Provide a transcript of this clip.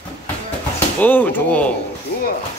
오, 좋아. 좋아.